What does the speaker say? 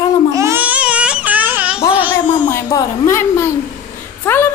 Fala, mamãe. Bora ver mamãe, bora. Mamãe. Fala,